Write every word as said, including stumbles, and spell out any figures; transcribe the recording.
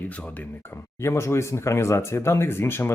X годинником. Є можливість синхронізації даних з іншими.